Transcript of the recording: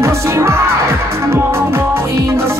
もういいの。